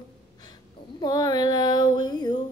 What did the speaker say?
No more in love with you.